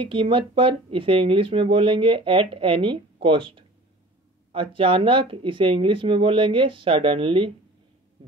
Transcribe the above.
कीमत पर, इसे इंग्लिश में बोलेंगे at any cost. अचानक, इसे इंग्लिश में बोलेंगे सडनली।